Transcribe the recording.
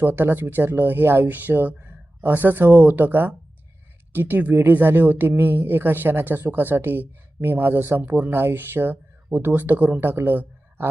स्वतःलाच विचारलं, हे आयुष्य असंच हवं होतं का? किती वेडी झाले होते मी. एका क्षणाच्या सुखासाठी मी माझं संपूर्ण आयुष्य उद्ध्वस्त करून टाकलं.